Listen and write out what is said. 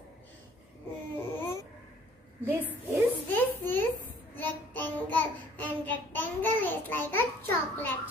This is rectangle, and rectangle is like a chocolate.